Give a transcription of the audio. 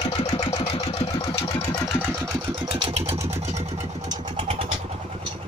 (no speech)